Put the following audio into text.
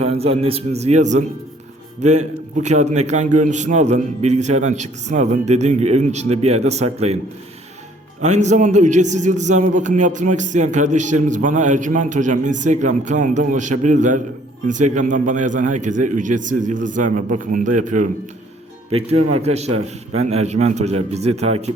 Tarihinizi, anne isminizi yazın ve bu kağıdın ekran görüntüsünü alın, bilgisayardan çıktısını alın. Dediğim gibi evin içinde bir yerde saklayın. Aynı zamanda ücretsiz yıldızname bakımı yaptırmak isteyen kardeşlerimiz bana Ercüment Hocam Instagram kanalından ulaşabilirler. Instagram'dan bana yazan herkese ücretsiz yıldızname bakımını da yapıyorum. Bekliyorum arkadaşlar. Ben Ercüment Hoca. Bizi takip